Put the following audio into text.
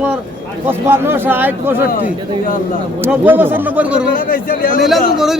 55, 60, 65, 90, 95 গরু। নিলাম গরু।